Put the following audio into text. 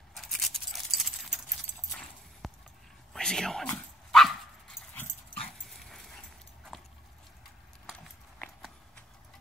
Where's he going?